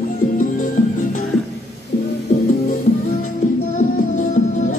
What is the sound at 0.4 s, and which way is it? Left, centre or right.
Music, left.